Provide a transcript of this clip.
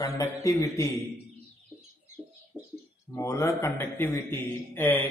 Conductivity, molar conductivity at